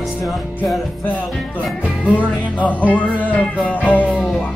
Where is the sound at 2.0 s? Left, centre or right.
Centre.